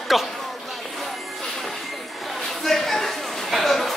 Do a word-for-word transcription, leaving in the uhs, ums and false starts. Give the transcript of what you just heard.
Go.